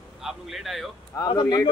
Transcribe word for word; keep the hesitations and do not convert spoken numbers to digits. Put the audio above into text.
आप लोग लेट आए हो। हाँ, हम लोग लेट।